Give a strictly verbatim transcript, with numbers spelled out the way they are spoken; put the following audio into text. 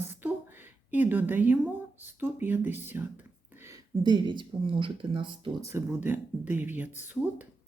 сто і додаємо сто п'ятдесят. дев'ять помножити на сто – це буде дев'ятсот.